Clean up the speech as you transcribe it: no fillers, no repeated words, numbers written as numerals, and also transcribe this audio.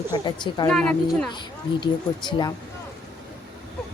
ফাটাচ্ছে, কারণ আমি ভিডিও করছিলাম।